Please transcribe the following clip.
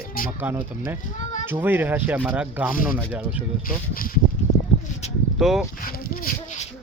મકાનો તમને જોવાઈ રહ્યા છે. અમારા ગામનો નજારો છે દોસ્તો. તો.